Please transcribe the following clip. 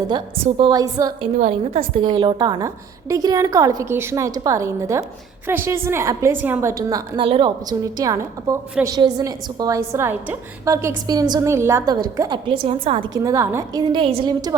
Supervisor എന്ന് പറയുന്ന തസ്തികയിലോട്ടാണ്. ഡിഗ്രിയാണ് ക്വാളിഫിക്കേഷനായിട്ട് പറയുന്നത്. ഫ്രഷേഴ്സിന് അപ്ലൈ ചെയ്യാൻ പറ്റുന്ന നല്ലൊരു ഓപ്പർച്യൂണിറ്റിയാണ്. അപ്പോൾ ഫ്രഷേഴ്സിന് സൂപ്പർവൈസറായിട്ട് വർക്ക് എക്സ്പീരിയൻസ് ഒന്നും ഇല്ലാത്തവർക്ക് അപ്ലൈ ചെയ്യാൻ സാധിക്കുന്നതാണ്. ഇതിന്റെ ഏജ് ലിമിറ്റ്.